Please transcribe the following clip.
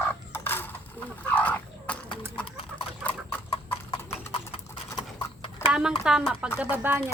Tamang-tama, pagkababa niya.